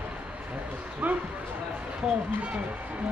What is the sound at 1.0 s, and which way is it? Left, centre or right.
Speech, right.